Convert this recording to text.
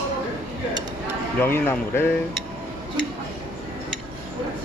명이나물에.